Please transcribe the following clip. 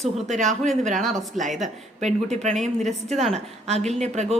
സുഹൃത്ത് രാഹുൽ എന്നിവരാണ് അറസ്റ്റിലായത്. പെൺകുട്ടി പ്രണയം നിരസിച്ചതാണ് അഖിലിനെ.